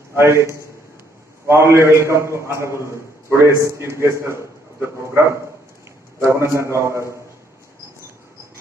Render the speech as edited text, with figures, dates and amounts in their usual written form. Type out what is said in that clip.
I warmly welcome to Honorable today's chief guest of the program, Raghunandan Rao garu.